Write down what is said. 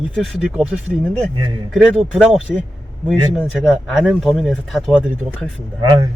있을 수도 있고 없을 수도 있는데 예, 예. 그래도 부담 없이 문의주시면 제가 아는 범위 내에서 다 도와드리도록 하겠습니다. 아,